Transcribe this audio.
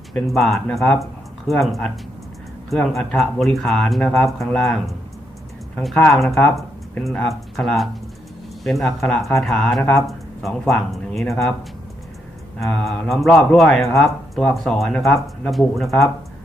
เป็นบาทนะครับ เครื่องอัฐบริขารนะครับ ข้างล่าง ข้างๆนะครับ เป็นอักขระคาถานะครับสองฝั่งอย่างนี้นะครับ ล้อมรอบด้วยนะครับ ตัวอักษรนะครับ ระบุนะครับ